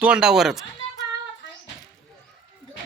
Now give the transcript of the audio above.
तोंडावरच.